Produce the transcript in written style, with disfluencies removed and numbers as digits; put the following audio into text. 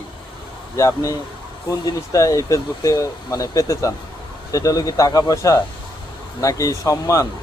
যে আপনি কোন জিনিসটা এই ফেসবুক থেকে মানে পেতে চান, সেটা হলো কি টাকা পয়সা, নাকি সম্মান?